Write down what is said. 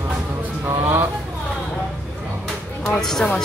아, 진짜 맛있다.